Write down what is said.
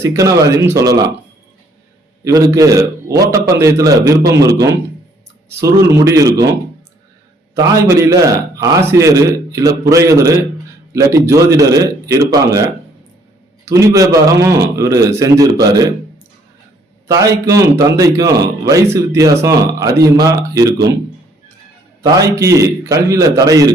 சிக்கனவாதின்னு சொல்லலாம். இவருக்கு ஓட்டப்பந்தயத்தில் விருப்பம் இருக்கும். சுருள் முடி இருக்கும். தாய் வழியில ஆசிரியர் இல்லை புரோகிதர் இல்லாட்டி ஜோதிடர் இருப்பாங்க. துணி வியாபாரமும் இவர் செஞ்சிருப்பாரு. தாய்க்கும் தந்தைக்கும் வயசு வித்தியாசம் அதிகமாக இருக்கும். தாய்க்கு கல்வியில தடை.